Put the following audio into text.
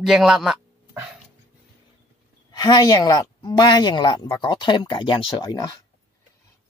Dàn lạnh ạ. Hai dàn lạnh, ba dàn lạnh và có thêm cả dàn sưởi nữa.